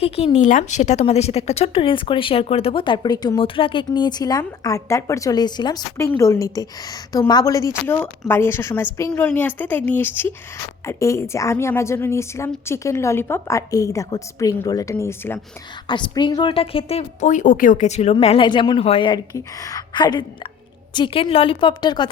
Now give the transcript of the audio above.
কী কী নিলাম সেটা তোমাদের সাথে একটা ছোট্ট রিলস করে শেয়ার করে দেবো। তারপরে একটু মথুরা কেক নিয়েছিলাম, আর তারপর চলে এসেছিলাম স্প্রিং রোল নিতে। তো মা বলে দিয়েছিল বাড়ি আসার সময় স্প্রিং রোল নিয়ে আসতে, তাই নিয়ে এসেছি। আর এই যে আমি আমার জন্য নিয়ে এসেছিলাম চিকেন ললিপপ, আর এই দেখো স্প্রিং রোল এটা নিয়ে এসেছিলাম। আর স্প্রিং রোলটা খেতে ওই ওকে ওকে ছিল, মেলায় যেমন হয় আর কি। আর চিকেন ললিপপটার কথা।